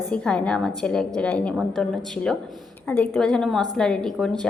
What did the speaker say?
খায় না, আমার ছেলে এক জায়গায় নেমন্তন্ন ছিল। আর দেখতে পাচ্ছেন মশলা রেডি করে নিচ্ছি।